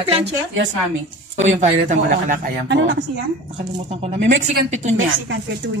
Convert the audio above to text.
Plancha? Yes, mami. So, yung violet ang bulaklak, ayan po. Ano na kasi yan? Nakalimutan ko na. May Mexican petunia. Mexican petunia.